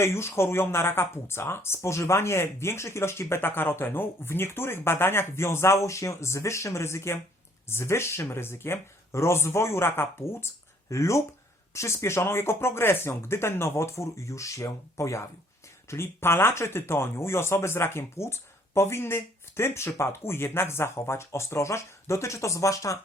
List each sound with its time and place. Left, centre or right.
0.0 s speech: left